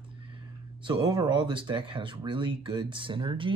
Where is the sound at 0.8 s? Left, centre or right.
Centre.